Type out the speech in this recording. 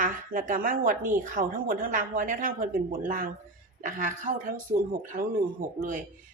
แล้วก็มางวดนี้เข้าทั้งบนทั้งล่างเพราะว่าแนวทางเพิ่นเป็นบนล่างนะคะ เข้าทั้ง 06 ทั้ง 16 เลย